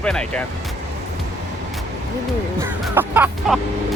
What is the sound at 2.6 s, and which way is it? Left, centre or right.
Music, centre.